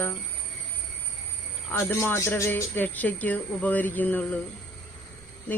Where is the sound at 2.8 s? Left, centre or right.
Left.